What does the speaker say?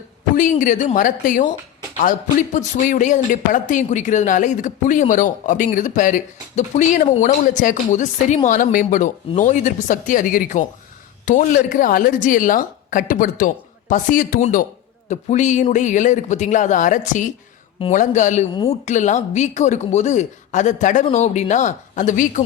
புளிங்கிறது மரத்தையும் புளிப்பு சுவையுடைய அதனுடைய பழத்தையும் குறிக்கிறதுனால இதுக்கு புளிய மரம் அப்படிங்கிறது பேர். இந்த புளியை நம்ம உணவுல சேர்க்கும் போது செரிமானம் மேம்படும், நோய் எதிர்ப்பு சக்தி அதிகரிக்கும், தோலில் இருக்கிற அலர்ஜி எல்லாம் கட்டுப்படுத்தும், பசியை தூண்டும். இந்த புளியினுடைய இலை இருக்குது பார்த்தீங்களா, அதை அரைச்சி முழங்கால் மூட்டிலலாம் வீக்கம் இருக்கும்போது அதை தடவணும் அப்படின்னா அந்த வீக்கம்.